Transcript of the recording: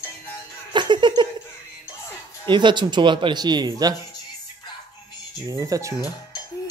인사춤 줘봐, 빨리 시작. 이게 인사춤이야?